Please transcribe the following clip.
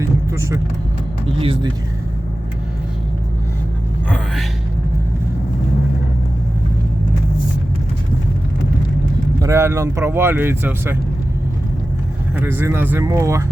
Не то що їздить. Ай. Реально он провалюється все. Резина зимова.